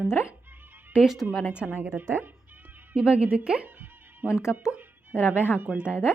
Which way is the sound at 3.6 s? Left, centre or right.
Right.